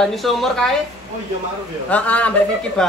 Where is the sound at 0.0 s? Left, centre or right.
Centre.